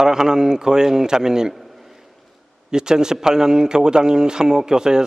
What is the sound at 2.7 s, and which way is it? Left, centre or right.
A man's voice, centre.